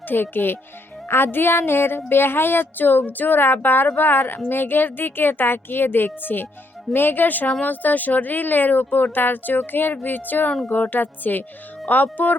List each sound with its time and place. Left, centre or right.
0.1 s a woman's voice: left
1.1 s music: left
2.0 s a woman's voice: left